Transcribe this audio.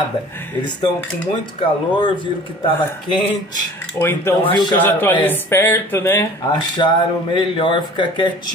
Eles estão com muito calor, viram que estava quente. Ou então viu que eu já tô ali esperto, né? Acharam melhor ficar quietinho.